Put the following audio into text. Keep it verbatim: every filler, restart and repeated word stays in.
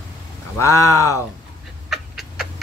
Kabaw.